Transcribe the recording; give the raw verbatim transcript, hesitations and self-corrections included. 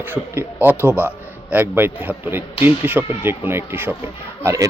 একষট্টি অথবা এক বাই তিয়াত্তর, এই তিনটি শপের যে কোনো একটি শপে। আর।